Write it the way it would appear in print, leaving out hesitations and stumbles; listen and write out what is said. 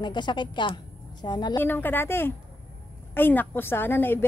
Nagkasakit ka. Sana lang. Inom ka dati. Ay, naku, sana na.